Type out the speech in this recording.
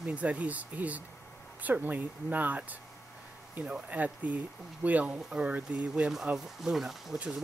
Means that he's certainly not, you know, at the will or the whim of Luna, which is